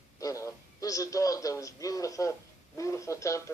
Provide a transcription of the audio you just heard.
You know, this is a dog that was beautiful, beautiful temper.